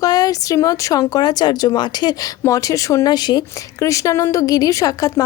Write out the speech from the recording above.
গয়ার শ্রীমৎ শঙ্করাচার্য মঠের সন্ন্যাসী কৃষ্ণানন্দ গিরির সাক্ষাৎ।